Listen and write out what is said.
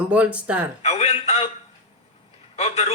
Bold Star. I went out of the room.